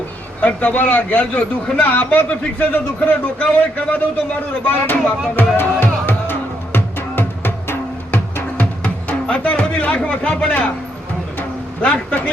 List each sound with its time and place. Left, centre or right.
0.4 s a man's voice: left
5.5 s music: left
8.1 s music: left
9.2 s speech: left
11.3 s music: left